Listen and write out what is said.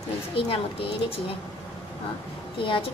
Mình sẽ in ra một cái địa chỉ này. Đó. Thì trước.